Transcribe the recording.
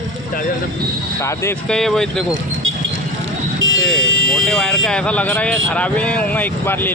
सादे इसका ये भाई देखो, मोटे वायर का ऐसा लग रहा है खराब ही नहीं होगा, एक बार ले।